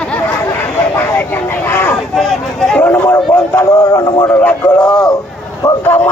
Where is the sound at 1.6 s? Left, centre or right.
Left.